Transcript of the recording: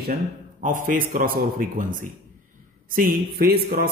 Of phase crossover frequency. See, phase cross.